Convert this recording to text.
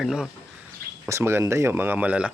No? Mas maganda yung mga malalaki.